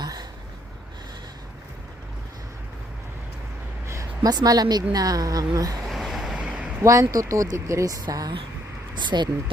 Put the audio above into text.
Mas malamig ng 1 to 2 degrees sa sentro.